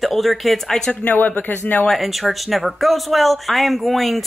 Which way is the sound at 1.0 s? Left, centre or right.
Left.